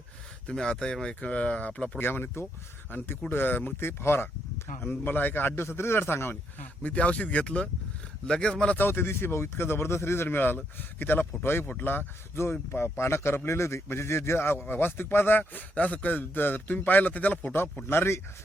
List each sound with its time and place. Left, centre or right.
0.4 s a man's voice: centre
2.0 s speech: left
3.8 s speech: left
6.8 s a man's voice: left
8.8 s speech: left
11.6 s a man's voice: left
11.9 s a man's voice: left
17.8 s speech: left